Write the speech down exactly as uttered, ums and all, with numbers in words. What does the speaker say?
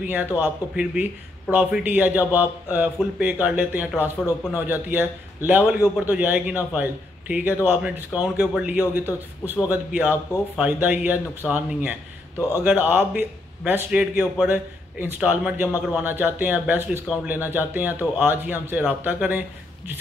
भी हैं तो आपको फिर भी प्रॉफिट ही है। जब आप फुल पे कर लेते हैं, ट्रांसफ़र ओपन हो जाती है, लेवल के ऊपर तो जाएगी ना फाइल, ठीक है। तो आपने डिस्काउंट के ऊपर ली होगी तो उस वक्त भी आपको फ़ायदा ही है, नुकसान नहीं है। तो अगर आप भी बेस्ट रेट के ऊपर इंस्टॉलमेंट जमा करवाना चाहते हैं, बेस्ट डिस्काउंट लेना चाहते हैं, तो आज ही हमसे राब्ता करें।